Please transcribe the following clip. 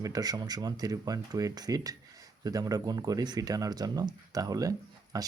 Metre সমান সমান 3.28 fit. যদি আমরা গুণ করি ফিট আনার জন্য, তাহলে আসে।